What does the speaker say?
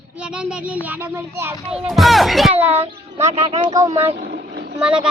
લેડન બદલે લેડા મળતે આવતા એને ગાડી લઈ આલે. મારા કાકાને કહું, મને.